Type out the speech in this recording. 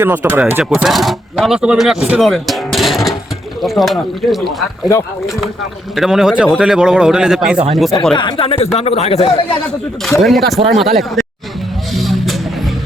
নষ্ট করে হিসাব করছে। না, নষ্ট করবে না, 1 পিস হবে, নষ্ট হবে না। এই দাও। এটা মনে হচ্ছে হোটেলে, বড় বড় হোটেলে যে পিস গোস্ত করে। আমি তো আপনাকে, আপনার কথা গেছে। ওই মোটা সরার মাথা লেখ।